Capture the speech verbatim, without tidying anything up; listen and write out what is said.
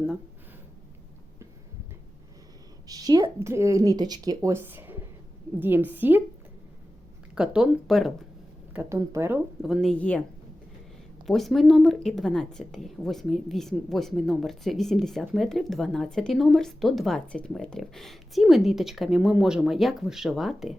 Ще ниточки ось D M C Cotton Pearl. Cotton Pearl, вони є восьмий номер і дванадцятий. Восьмий, вісім, восьмий номер — це вісімдесят метрів, дванадцятий номер сто двадцять метрів. Цими ниточками ми можемо як вишивати,